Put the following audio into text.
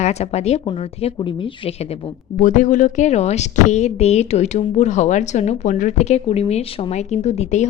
ঢাকা চাপা দিয়ে 15 থেকে 20 মিনিট রেখে দেবো। বোঁদেগুলোকে রস খেয়ে দিয়ে টইটুম্বুর হওয়ার জন্য 15 থেকে 20 মিনিট সময় কিন্তু দিতেই।